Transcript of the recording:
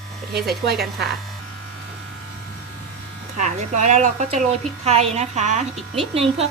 ไปเทใส่ถ้วยกันค่ะ ค่ะ เรียบร้อยแล้วเราก็จะโรยพริกไทยนะคะ อีกนิดนึงเพื่อ